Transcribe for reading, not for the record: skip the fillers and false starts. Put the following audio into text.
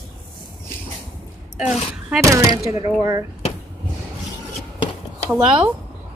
Oh, I better answer the door. Hello?